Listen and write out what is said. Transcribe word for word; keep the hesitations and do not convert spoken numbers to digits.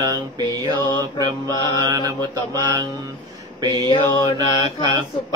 งปิโยพระมานมุตตมังปิโยนาคาสุป